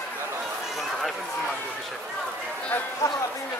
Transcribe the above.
Da waren drei von diesen Mango-Geschäften vorher.